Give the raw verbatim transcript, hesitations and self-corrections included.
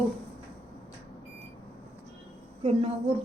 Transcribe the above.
என்ன ஒரு.